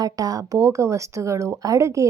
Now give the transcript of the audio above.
ಆಟ, ಭೋಗ ವಸ್ತುಗಳು, ಅಡುಗೆ.